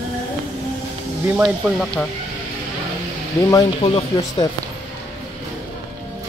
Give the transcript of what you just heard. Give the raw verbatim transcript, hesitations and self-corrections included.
Be mindful, nak ha. Be mindful of your step.